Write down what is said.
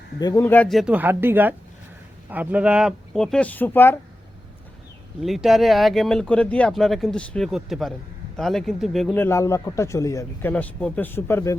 বেগুন গাছ যেহেতু হাড্ডি গাছ, আপনারা প্রোফেস সুপার লিটারে 1 ml করে দিয়ে আপনারা কিন্তু স্প্রে করতে পারেন, তাহলে কিন্তু বেগুনের লাল মাকড়টা চলে যাবে। কেন প্রোফেস সুপার বেগুন।